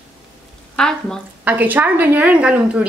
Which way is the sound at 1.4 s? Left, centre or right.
Right.